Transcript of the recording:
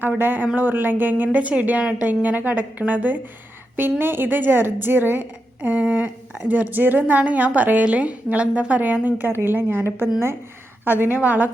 അവിടെ നമ്മൾ ഉരുളൻകിഴങ്ങിന്റെ ചെടിയാണ് കേട്ടോ ഇങ്ങനെ കിടക്കണത്. പിന്നെ ഇത് ജർജീർ എന്നാണ് ഞാൻ പറയൽ, നിങ്ങളെന്താ പറയാമെന്ന് എനിക്കറിയില്ല. ഞാനിപ്പോൾ ഇന്ന് അതിന് വളമൊക്കെ.